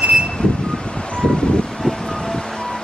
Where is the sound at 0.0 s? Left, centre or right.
Right.